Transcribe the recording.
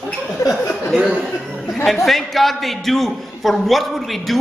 And thank God they do, for what would we do